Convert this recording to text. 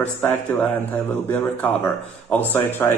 Perspective and I will be recover. Also, I try.